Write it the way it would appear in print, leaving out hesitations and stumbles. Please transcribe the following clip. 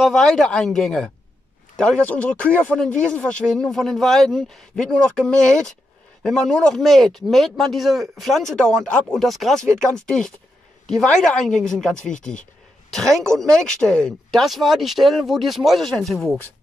Weideeingänge. Dadurch, dass unsere Kühe von den Wiesen verschwinden und von den Weiden, wird nur noch gemäht. Wenn man nur noch mäht, mäht man diese Pflanze dauernd ab und das Gras wird ganz dicht. Die Weideeingänge sind ganz wichtig. Tränk- und Melkstellen, das war die Stellen, wo das Mäuseschwänzchen wuchs.